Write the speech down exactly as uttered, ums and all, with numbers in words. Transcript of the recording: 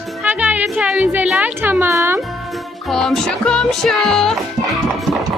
Ha gayret Elvin Zelal, tamam. Komşu komşu.